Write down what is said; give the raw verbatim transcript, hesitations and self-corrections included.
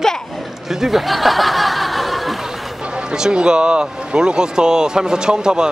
지지배. 이 친구가 롤러코스터 살면서 처음 타봤.